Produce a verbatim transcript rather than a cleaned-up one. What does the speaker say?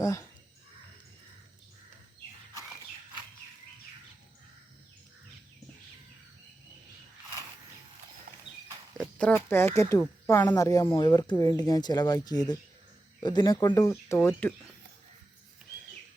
എത്ര പാക്കറ്റ് ഉപ്പാണെന്നറിയാമോ ഇവർക്ക് വേണ്ടി ഞാൻ ചിലവാക്കിയത്. ഇതിനെക്കൊണ്ട് തോറ്റു.